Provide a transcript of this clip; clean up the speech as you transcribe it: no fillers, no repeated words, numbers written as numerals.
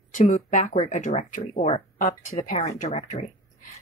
to move backward a directory or up to the parent directory.